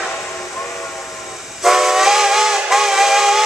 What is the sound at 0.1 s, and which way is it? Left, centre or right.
Steam, left.